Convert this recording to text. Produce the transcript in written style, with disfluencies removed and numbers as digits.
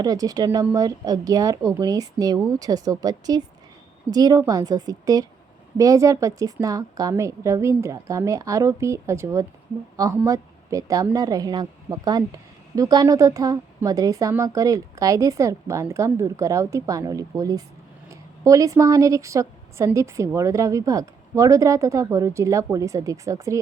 Register number 1119906250 570 2025ના કામે રવિન્દ્રા ગામે આરોપી અજવદ અહમદ બેતામના રહેણાંક મકાન, દુકાનો તથા મદ્રેસામાં કરેલ કાયદેસર બાંધકામ દૂર કરાવતી પાનોલી પોલીસ. પોલીસ મહાનિરીક્ષક સંદીપસિંહ, વડોદરા વિભાગ, વડોદરા તથા ભરૂચ જિલ્લા પોલીસ અધિક્ષક શ્રી.